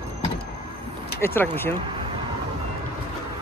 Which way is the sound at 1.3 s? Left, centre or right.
Centre.